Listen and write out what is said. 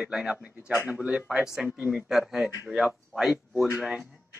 एक लाइन आपने खींची, आपने बोला ये 5 सेंटीमीटर है, जो ये आप 5 बोल रहे हैं।